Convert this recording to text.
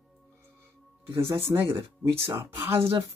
Because that's negative. We are positive.